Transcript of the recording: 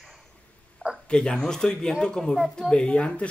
Que ya no estoy viendo como veía antes.